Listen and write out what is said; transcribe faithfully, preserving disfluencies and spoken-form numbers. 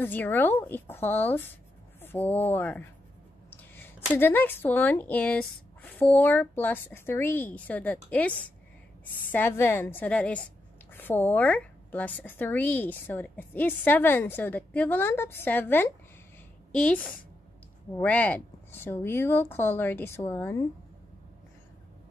zero equals four. So the next one is four plus three. So that is seven. So that is four plus three. So it is seven. So the equivalent of seven is red. So we will color this one.